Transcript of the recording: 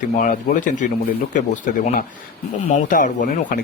মহারাজ বলেছেন, তৃণমূলের লোককে বসতে দেব না। মমতা আর বলেন, ওখানে।